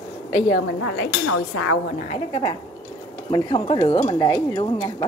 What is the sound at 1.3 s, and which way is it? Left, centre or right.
Clink, left.